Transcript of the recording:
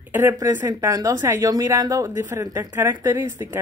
Representando, o sea, yo mirando diferentes características.